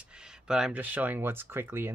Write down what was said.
But I'm just showing what's quickly in.